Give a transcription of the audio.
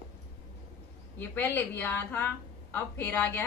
ये पहले भी आया था, अब फिर आ गया।